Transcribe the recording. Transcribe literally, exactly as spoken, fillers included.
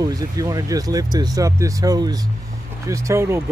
If you want to just lift this up, this hose just total.